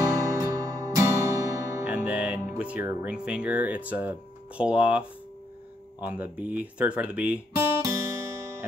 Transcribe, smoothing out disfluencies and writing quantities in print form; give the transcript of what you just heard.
And then with your ring finger, it's a pull off on the B, third fret of the B, and